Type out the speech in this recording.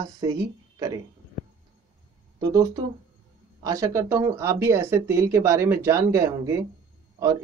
से ही करें। तो दोस्तों, आशा करता हूँ आप भी ऐसे तेल के बारे में जान गए होंगे और।